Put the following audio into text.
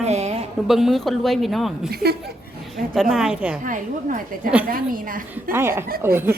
หนูเบิ่งมือคนรวยพี่น้อง จะนายแท้ ถ่ายรูปหน่อยแต่จะเอาด้านนี้นะ ไอ้อะเออ